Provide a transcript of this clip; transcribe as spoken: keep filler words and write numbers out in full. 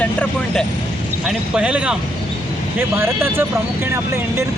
Centre point आहे आणि पहलगाम हे भारताचं प्रामुख्याने आपल्या इंडियन.